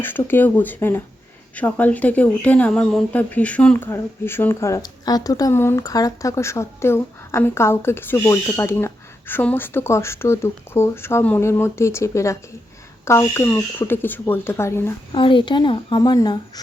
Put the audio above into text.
কষ্ট কেউ বুঝবে না। সকাল থেকে উঠে না আমার মনটা ভীষণ খারাপ, ভীষণ খারাপ। এতটা মন খারাপ থাকা সত্ত্বেও আমি কাউকে কিছু বলতে পারি না। সমস্ত কষ্ট দুঃখ সব মনের মধ্যেই চেপে রাখি, কাউকে মুখ ফুটে কিছু বলতে পারি না। আর এটা না আমার না।